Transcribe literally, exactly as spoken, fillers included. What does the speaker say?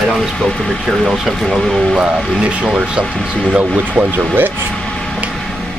On this filter material, something a little uh, initial or something so you know which ones are which.